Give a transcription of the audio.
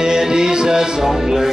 Dieses Unglück.